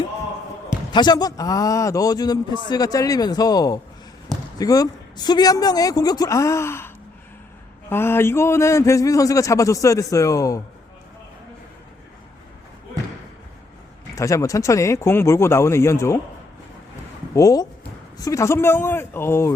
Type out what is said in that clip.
다시 한번 넣어주는 패스가 잘리면서 지금 수비 한 명에 공격 둘. 이거는 배수빈 선수가 잡아줬어야 됐어요. 다시 한번 천천히 공 몰고 나오는 이현종. 오, 수비 5명을.